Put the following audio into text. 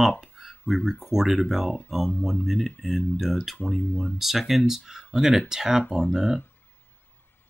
Up, we recorded about 1 minute and 21 seconds. I'm going to tap on that.